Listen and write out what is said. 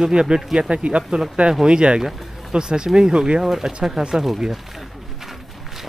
भी अपडेट किया था कि अब तो लगता है हो ही जाएगा, तो सच में ही हो गया और अच्छा खासा हो गया।